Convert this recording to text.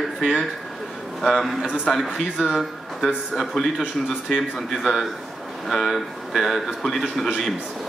Fehlt. Es ist eine Krise des politischen Systems und des politischen Regimes.